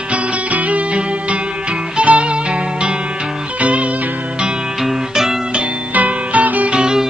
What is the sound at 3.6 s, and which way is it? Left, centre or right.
Music, right.